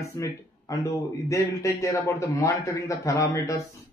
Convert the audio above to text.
Transmit, and they will take care about the monitoring the parameters.